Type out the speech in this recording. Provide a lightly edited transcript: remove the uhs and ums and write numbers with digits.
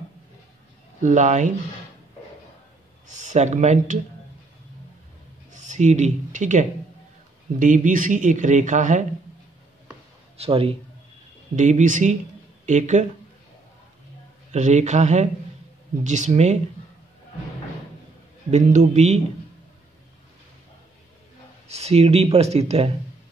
Line segment CD, ठीक है। DBC एक रेखा है, सॉरी DBC एक रेखा है जिसमें बिंदु B CD पर स्थित है।